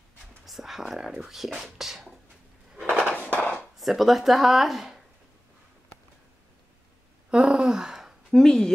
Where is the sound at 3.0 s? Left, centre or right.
Centre.